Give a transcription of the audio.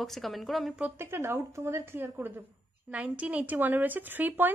বক্সে কমেন্ট করো, আমি প্রত্যেকটা ডাউট তোমাদের ক্লিয়ার করে দেবো। 1981-এ রয়েছে 3.